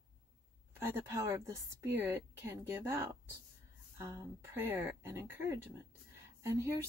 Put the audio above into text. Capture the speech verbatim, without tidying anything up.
by the power of the Spirit, can give out um, prayer and encouragement. And here's